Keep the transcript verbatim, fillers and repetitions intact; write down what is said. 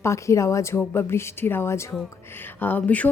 পাখির আওয়াজ হোক বা বৃষ্টির আওয়াজ হোক, ভীষণ।